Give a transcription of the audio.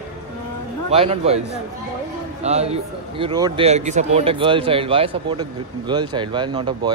Why not boys? Girls. Boys also. You wrote there ki support a girl child. Why support a girl child? Why not a boy?